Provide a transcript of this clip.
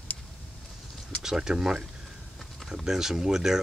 Looks like there might have been some wood there.